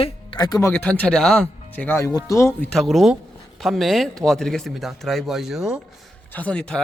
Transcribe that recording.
깔끔하게 탄 차량 제가 이것도 위탁으로 판매 도와드리겠습니다. 드라이브와이즈 차선 이탈.